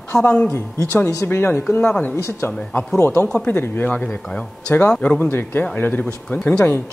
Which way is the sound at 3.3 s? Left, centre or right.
Left.